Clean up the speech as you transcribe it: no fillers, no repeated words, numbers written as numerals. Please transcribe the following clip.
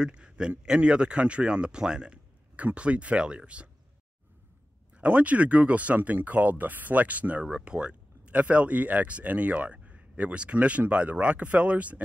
Than any other country on the planet. Complete failures. I want you to Google something called the Flexner Report, Flexner. It was commissioned by the Rockefellers.